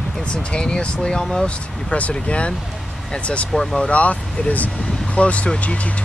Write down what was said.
Instantaneously almost. You press it again and it says sport mode off. It is close to a GT.